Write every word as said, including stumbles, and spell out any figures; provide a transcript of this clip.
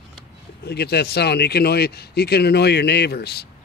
You get that sound. You can annoy, you can annoy your neighbors.